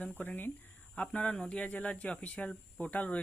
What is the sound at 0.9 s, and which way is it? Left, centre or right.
Speech, left.